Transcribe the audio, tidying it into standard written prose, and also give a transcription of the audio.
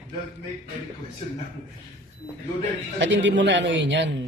Don't make any question now. Loaded. At hindi mo na ano yun yan.